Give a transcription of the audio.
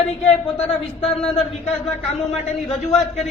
તરીકે પોતાના વિસ્તારના અંદર વિકાસના કામો માટેની રજૂઆત કરી.